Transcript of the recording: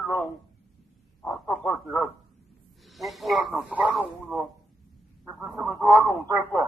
Lọ à support right. Gbogbo ọ̀nà tó bá lòun lọ, ibi tó bá lòun fẹ́ gbà.